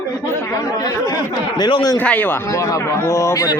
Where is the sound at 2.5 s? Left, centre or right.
Left.